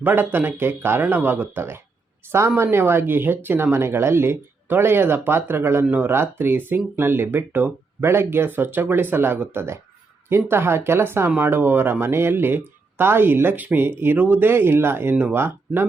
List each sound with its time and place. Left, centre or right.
0.0 s speech: right